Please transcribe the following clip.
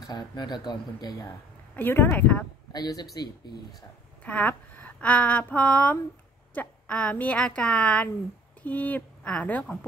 ครับณัฐกรพลจยา อายุเท่าไหร่ครับ อายุ 14 ปีครับ ครับ พร้อมจะมีอาการที่เรื่องของ